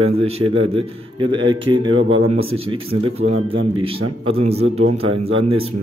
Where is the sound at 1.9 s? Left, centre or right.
Right.